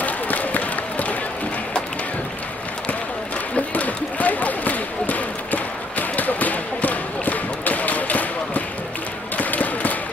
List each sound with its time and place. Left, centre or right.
0.0 s applause: left
3.7 s basketball bounce: left
9.4 s a sound: left